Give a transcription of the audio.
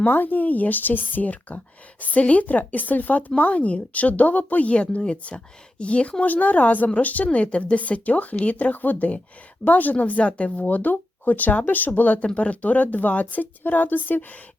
Магнію є ще й сірка. Селітра і сульфат магнію чудово поєднуються. Їх можна разом розчинити в 10 літрах води. Бажано взяти воду, хоча б щоб була температура 20 градусів.